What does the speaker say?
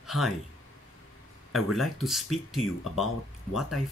Hi, I would like to speak to you about what I